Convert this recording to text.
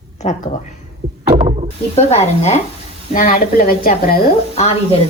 இறக்குவோம். இப்போ பாருங்க, நான் அடுப்பில் வச்ச பிறகு ஆவி வருது.